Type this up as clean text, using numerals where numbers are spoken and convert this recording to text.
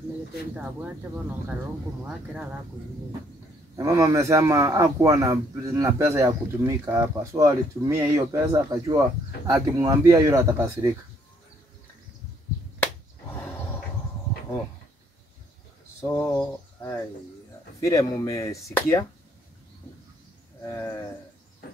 Megete ntabwate bono nkarora nkomoakera agakoigwa. Na mama amesema hakuwa na pesa ya kutumika hapa, so alitumia hiyo pesa akajua akimwambia yule atakasirika. Oh. So vile mumesikia.